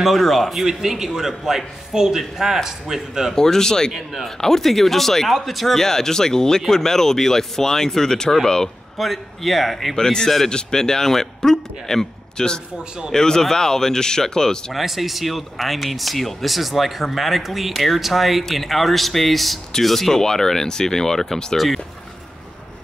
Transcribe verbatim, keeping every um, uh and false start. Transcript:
Motor off. You would think it would have like folded past with the Or just like, the I would think it would just like out the turbo. Yeah, just like liquid yeah. metal would be like flying through the turbo. Yeah. But it, yeah, it, but instead just, it just bent down and went bloop yeah. and just, it was a valve and just shut closed. When I say sealed, I mean sealed. This is like hermetically airtight in outer space. Dude, let's put water in it and see if any water comes through. Dude.